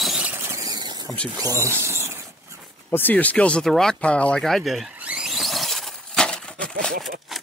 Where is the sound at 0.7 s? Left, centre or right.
Right.